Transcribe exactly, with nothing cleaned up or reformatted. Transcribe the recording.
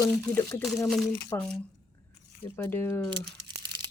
Hidup kita jangan menyimpang daripada.